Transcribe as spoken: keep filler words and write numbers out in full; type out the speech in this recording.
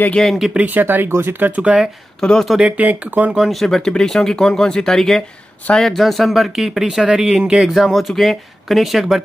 गया, इनकी परीक्षा तारीख घोषित कर चुका है। तो दोस्तों देखते हैं कौन कौन सी भर्ती परीक्षाओं की कौन कौन सी तारीख है। सहायक जनसंपर्क की परीक्षा तारीख, इनके एग्जाम हो चुके हैं। कनिष्ठ भर्ती।